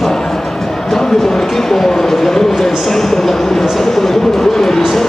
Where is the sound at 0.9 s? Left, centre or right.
Centre.